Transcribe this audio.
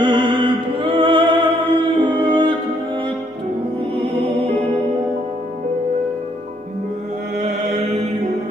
Belle que tu, meglio.